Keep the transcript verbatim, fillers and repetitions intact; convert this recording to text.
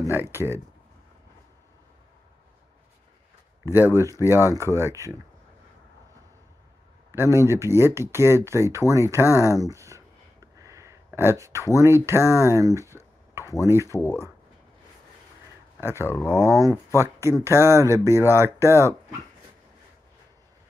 That kid. That was beyond correction. That means if you hit the kid, say, twenty times, that's twenty times twenty-four. That's a long fucking time to be locked up.